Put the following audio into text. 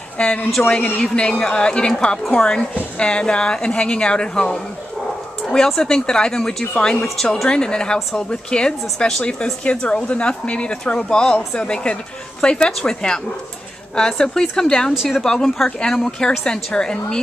and enjoying an evening eating popcorn and hanging out at home. We also think that Ivan would do fine with children and in a household with kids, especially if those kids are old enough maybe to throw a ball so they could play fetch with him. So please come down to the Baldwin Park Animal Care Center and meet